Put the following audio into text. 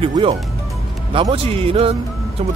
이고요. 나머지는 전부.